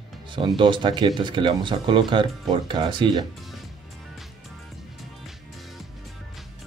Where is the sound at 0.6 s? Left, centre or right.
Centre.